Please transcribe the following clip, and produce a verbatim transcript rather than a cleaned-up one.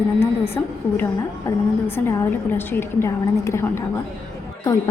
പതിനൊന്നാം ദിവസം പൂരമാണ്. പതിനൊന്നാം ദിവസം രാവിലെ പുലർച്ചെയായിരിക്കും രാവണ നിഗ്രഹം ഉണ്ടാവുക.